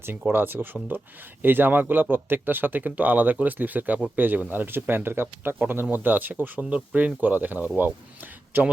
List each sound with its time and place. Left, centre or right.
0.3 s speech: right
6.4 s speech: right